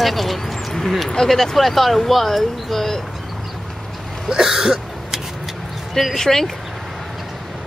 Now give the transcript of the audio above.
Tickled. Okay, that's what I thought it was, but... Did it shrink?